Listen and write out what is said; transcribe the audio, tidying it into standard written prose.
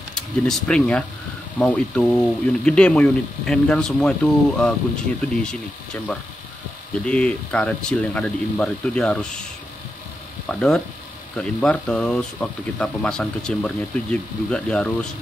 Jenis spring ya, mau itu unit gede mau unit handgun, semua itu kuncinya itu di sini, chamber. Jadi karet seal yang ada di inbar itu dia harus padat ke inbar, terus waktu kita pemasangan ke chambernya itu juga dia harus